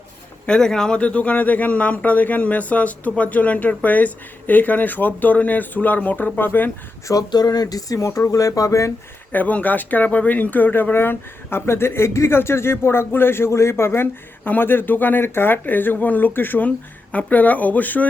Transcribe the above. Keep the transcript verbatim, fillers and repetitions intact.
এই দেখেন, আমাদের দোকানে দেখেন, নামটা দেখেন, মেসার্স তোফাজ্জল এন্টারপ্রাইজ। এইখানে সব ধরনের সোলার মোটর পাবেন, সব ধরনের ডিসি মোটরগুলোই পাবেন এবং ঘাস কাটা পাবেন, ইনকিউবেটর পাবেন, আপনাদের এগ্রিকালচার যে প্রোডাক্টগুলো সেগুলোই পাবেন। আমাদের দোকানের কার্ড এই যেমন লোকেশন, আপনারা অবশ্যই।